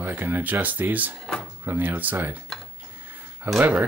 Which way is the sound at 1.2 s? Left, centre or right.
Centre.